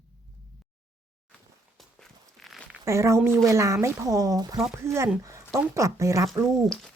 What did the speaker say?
แต่เรามีเวลาไม่พอเพราะเพื่อนต้องกลับไปรับลูก